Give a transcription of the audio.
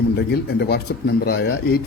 ഉണ്ടെങ്കിൽ എന്റെ വാട്സപ്പ് നമ്പറായ 8.